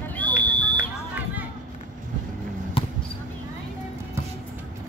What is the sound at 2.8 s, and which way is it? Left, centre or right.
Basketball bounce, left.